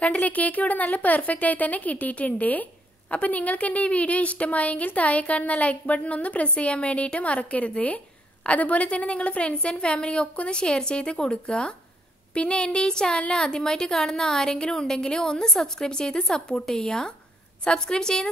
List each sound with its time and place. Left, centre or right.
0.0 s a woman's voice: left; by 18.3 s centre